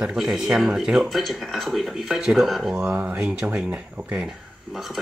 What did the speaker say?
Có thể xem là chế độ fake chẳng hạn, à, không phải là bị fake, chế độ hình trong hình này, ok này. Mà không phải.